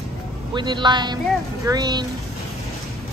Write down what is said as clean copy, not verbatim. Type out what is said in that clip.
We need lime, green.